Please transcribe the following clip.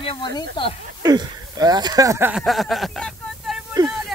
Bien bonito.